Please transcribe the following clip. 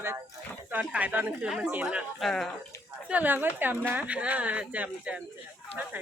ตอนถ่ายตอนกลางคืนมันเห็นอ่ะ เออ เสื้อเหลืองก็จำนะ เออจำจำจำถ้าถ่าย